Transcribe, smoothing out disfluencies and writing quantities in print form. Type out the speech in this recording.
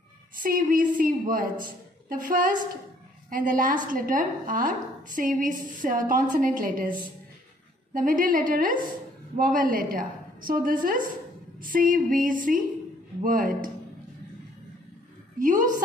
CVC words. The first and the last letter are CVC consonant letters. The middle letter is vowel letter. So this is CVC word. U.